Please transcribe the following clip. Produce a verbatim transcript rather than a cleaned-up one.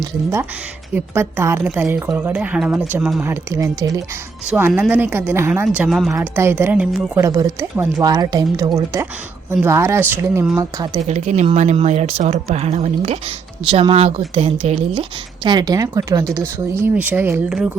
ರಿಂದ ಇಪ್ಪತ್ತಾರನೇ ತಾರೀಕು ಒಳಗಡೆ ಹಣವನ್ನು ಜಮಾ ಮಾಡ್ತೀವಿ ಅಂತೇಳಿ. ಸೊ ಹನ್ನೊಂದನೇ ಕಂತಿನ ಹಣ ಜಮಾ ಮಾಡ್ತಾ ಇದ್ದಾರೆ, ನಿಮಗೂ ಕೂಡ ಬರುತ್ತೆ. ಒಂದು ವಾರ ಟೈಮ್ ತೊಗೊಳುತ್ತೆ. ಒಂದು ವಾರ ಅಷ್ಟರಲ್ಲಿ ನಿಮ್ಮ ಖಾತೆಗಳಿಗೆ ನಿಮ್ಮ ನಿಮ್ಮ ಎರಡು ಸಾವಿರ ರೂಪಾಯಿ ಹಣವು ನಿಮಗೆ ಜಮಾ ಆಗುತ್ತೆ ಅಂತೇಳಿ ಇಲ್ಲಿ ಕ್ಲಾರಿಟಿನ ಕೊಟ್ಟಿರುವಂಥದ್ದು. ಸೊ ಈ ವಿಷಯ ಎಲ್ರಿಗೂ.